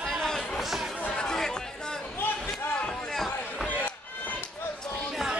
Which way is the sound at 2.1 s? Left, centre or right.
Left.